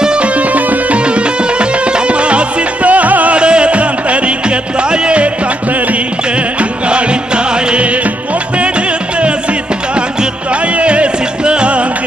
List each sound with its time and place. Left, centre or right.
0.0 s music: right
0.4 s music: right
0.9 s music: right
3.3 s music: right
6.6 s music: right
10.8 s music: right